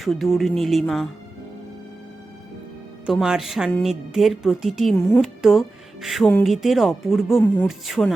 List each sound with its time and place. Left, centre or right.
0.0 s a woman's voice: centre
3.1 s a woman's voice: centre